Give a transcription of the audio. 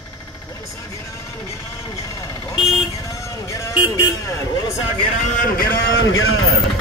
گِران، گِران، گِران۔ وَلہٕ سا گِران، گِران، گِران۔ وَلہٕ سا گِران، گِران، گِران۔